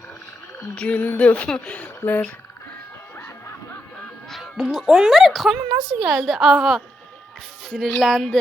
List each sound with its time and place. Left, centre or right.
0.8 s speech: centre
2.0 s speech: left
3.2 s music: left
4.3 s a woman's voice: centre